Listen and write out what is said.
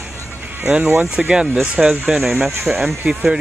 And once again, this has been a Metra MP30